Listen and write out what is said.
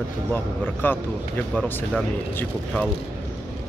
Rahmetullahi ve berekatuhu. Jekh baro selami dži ko phral.